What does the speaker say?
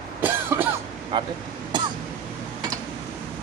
Maaf deh.